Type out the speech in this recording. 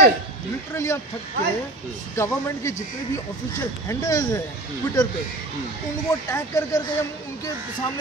Literally हम थक के गवर्नमेंट के जितने भी ऑफिशियल हैंडल्स हैं ट्विटर पे, उनको टैग कर करके हम उनके सामने।